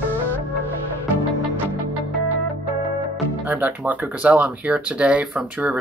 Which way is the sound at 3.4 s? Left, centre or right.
Right.